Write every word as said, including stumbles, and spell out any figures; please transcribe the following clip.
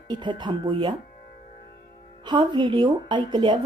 इथं थांबूया. हा व्हिडिओ ऐकल्यावर.